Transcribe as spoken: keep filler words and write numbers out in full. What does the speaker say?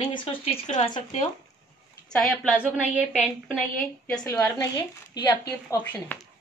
इसको स्टिच करवा सकते हो, चाहे आप प्लाजो बनाइए, पैंट बनाइए या सलवार बनाइए, ये आपकी ऑप्शन है।